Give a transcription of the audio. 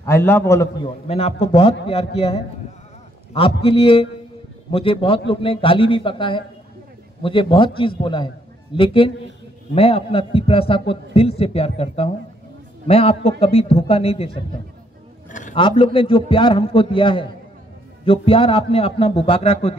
I love all of you all. मैंने आपको बहुत प्यार किया है। आपके लिए मुझे बहुत लोग ने गाली भी बका है, मुझे बहुत चीज बोला है, लेकिन मैं अपना तिपरासा को दिल से प्यार करता हूं। मैं आपको कभी धोखा नहीं दे सकता। आप लोग ने जो प्यार हमको दिया है, जो प्यार आपने अपना बुबागरा को दिया।